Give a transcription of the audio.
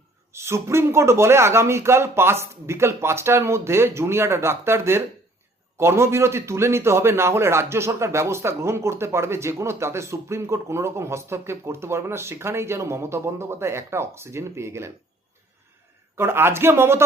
Supreme court বলে আগামীকাল বিকেল 5টার মধ্যে জুনিয়র ডাক্তারদের কর্মবিরতি তুলে নিতে হবে, না হলে রাজ্য সরকার ব্যবস্থা গ্রহণ করতে পারবে যে কোনো, তাতে সুপ্রিম কোর্ট কোনো রকম হস্তক্ষেপ করতে পারবে না। সেখানেই যেন মমতা বন্দ্যোপাধ্যায় একটা অক্সিজেন পেয়ে গেলেন। কারণ আজকে মমতা